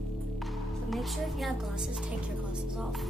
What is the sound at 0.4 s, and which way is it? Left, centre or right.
A woman's voice, centre.